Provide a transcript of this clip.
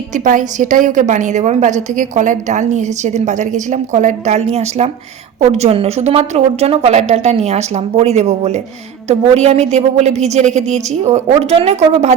তৃপ্তি পাই সেটাই ওকে বানিয়ে দেবো। আমি বাজার থেকে কলার ডাল নিয়ে এসেছি, সেদিন বাজার গেছিলাম, কলার ডাল নিয়ে আসলাম ওর জন্য, শুধুমাত্র ওর জন্য কলার ডালটা নিয়ে আসলাম, বড়ি দেবো বলে। তো বড়ি আমি দেবো বলে ভিজিয়ে রেখে দিয়েছি, ওর জন্যই করবো।